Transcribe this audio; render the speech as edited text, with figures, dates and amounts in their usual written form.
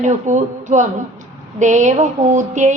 ത്വം ദേവഹൂത്यै.